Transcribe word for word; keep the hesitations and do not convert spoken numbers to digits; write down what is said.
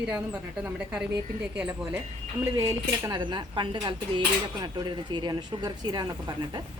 ചീര എന്നും പറഞ്ഞിട്ട് നമ്മുടെ കറിവേപ്പിന്റെയൊക്കെ ഇല പോലെ നമ്മൾ വേലിക്കലൊക്കെ നടുന്ന, പണ്ട് കാലത്ത് വേലിയിലൊക്കെ നട്ടുകൊണ്ടിരുന്ന ചീരയാണ് ഷുഗർ ചീര എന്നൊക്കെ പറഞ്ഞിട്ട്.